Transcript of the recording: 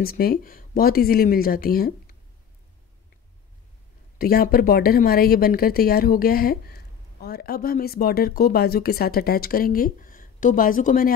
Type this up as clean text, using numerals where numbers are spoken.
में बहुत इजीली मिल जाती हैं। तो यहाँ पर बॉर्डर हमारा ये बनकर तैयार हो गया है और अब हम इस बॉर्डर को बाजू के साथ अटैच करेंगे। तो बाजू को मैंने